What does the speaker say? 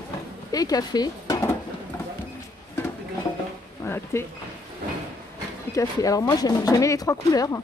Et café. Voilà, thé et café. Alors moi, j'aimais les trois couleurs.